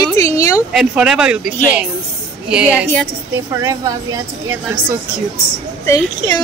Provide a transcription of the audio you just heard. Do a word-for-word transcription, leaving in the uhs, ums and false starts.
Meeting you. And forever we'll be friends. Yes. We are here to stay forever. We are together. You're so cute. Thank you.